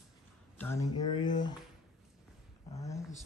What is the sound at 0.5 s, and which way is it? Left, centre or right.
Speech, centre.